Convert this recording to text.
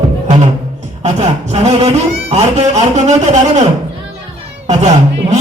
Hello, আচ্ছা সবাই ready? আর কেউ নেই তো দাঁড়ানো? আচ্ছা।